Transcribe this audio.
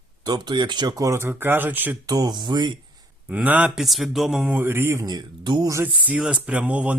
Тобто, якщо коротко кажучи, то ви на підсвідомому рівні дуже цілеспрямовано.